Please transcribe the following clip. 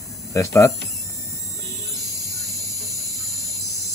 Saya start.